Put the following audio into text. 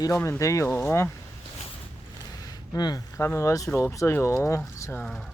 이러면 돼요. 가면 갈수록 없어요. 자.